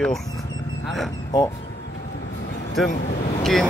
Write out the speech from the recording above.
Tum kin.